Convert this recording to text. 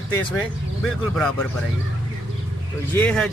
इसमें बिल्कुल बराबर पर है ये। तो ये है।